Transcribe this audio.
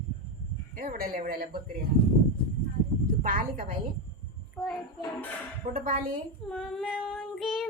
एवढ्याला एवढ्याला बकरी आहे. तू पाहिली का बाई? कुठं पाहिली?